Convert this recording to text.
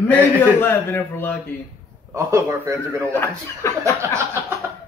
Maybe 11 if we're lucky. All of our fans are gonna watch.